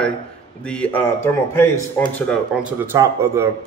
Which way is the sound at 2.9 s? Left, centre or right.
Centre.